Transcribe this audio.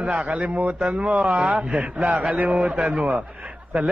Nakalimutan mo, ha? Nakalimutan mo. Sa